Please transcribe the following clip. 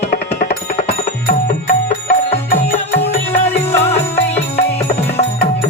முனிவரின் வார்த்தையை கேட்டு.